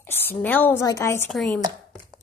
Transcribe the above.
It smells like ice cream.